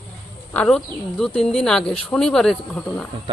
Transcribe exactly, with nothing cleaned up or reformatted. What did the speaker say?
আরও দু তিন দিন আগে শনিবারের ঘটনা।